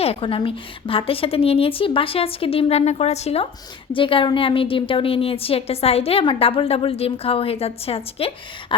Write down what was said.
এখন আমি ভাতের সাথে নিয়ে নিয়েছি। বাসায় আজকে ডিম রান্না করা ছিল, যে কারণে আমি ডিমটাও নিয়ে নিয়েছি একটা সাইডে। আমার ডাবল ডাবল ডিম খাওয়া হয়ে যাচ্ছে আজকে।